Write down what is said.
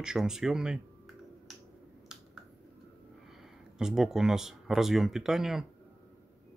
Он съемный. Сбоку у нас разъем питания.